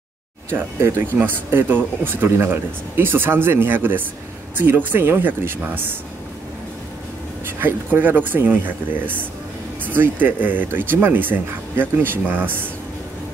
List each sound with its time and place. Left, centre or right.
0.5 s speech: right
7.4 s speech: right